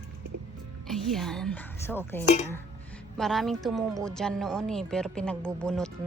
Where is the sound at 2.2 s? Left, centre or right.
Left.